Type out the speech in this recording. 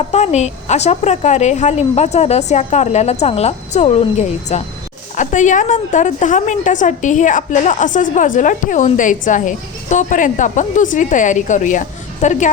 हाताने अशा प्रकारे हा लिंबाचा रस या कारल्याला चांगला चोळून घ्यायचा. आता यानंतर 10 मिनिटासाठी हे आपल्याला असंच बाजूला ठेवून द्यायचं आहे. तोपर्यंत आपण दुसरी तयारी करूया. तर.